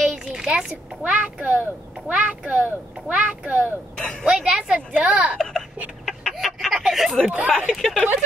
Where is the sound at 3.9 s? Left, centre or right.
Left.